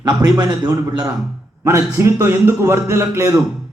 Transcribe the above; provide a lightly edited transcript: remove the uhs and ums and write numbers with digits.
నా ప్రియమైన దేవుని బిడ్డలారా, మన జీవితం ఎందుకు వర్ధిల్లట్లేదు?